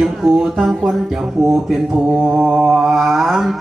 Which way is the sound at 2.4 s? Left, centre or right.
Centre.